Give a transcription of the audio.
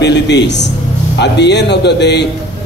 Abilities. At the end of the day,